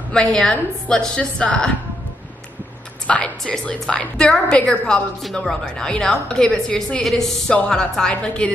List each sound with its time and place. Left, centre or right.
0.1 s a woman's voice: centre
3.1 s a woman's voice: centre